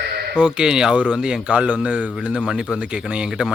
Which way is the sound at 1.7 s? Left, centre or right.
Right.